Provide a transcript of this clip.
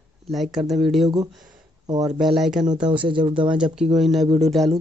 Like कर दें video को, और बेल आइकन होता है उसे ज़रूर दबाएं जबकि कोई नई वीडियो डालूँ।